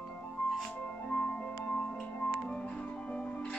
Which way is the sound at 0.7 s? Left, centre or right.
Centre.